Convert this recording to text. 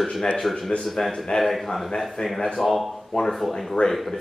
Church and that church and this event and that AgCon and that thing, and that's all wonderful and great. But if